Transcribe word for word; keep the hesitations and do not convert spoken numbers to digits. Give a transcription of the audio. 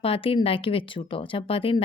ചപ്പാത്തി ഉണ്ടാക്കി വെച്ചു കേട്ടോ. ചപ്പാത്തി.